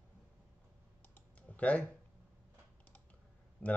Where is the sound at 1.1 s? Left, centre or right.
Left.